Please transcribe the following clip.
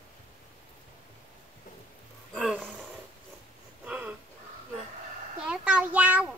Kẹo cầu vồng.